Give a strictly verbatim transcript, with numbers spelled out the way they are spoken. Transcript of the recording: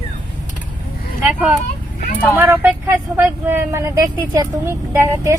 দেখো, তোমার অপেক্ষায় সবাই আহ, মানে দেখতেছে, তুমি টেস্ট।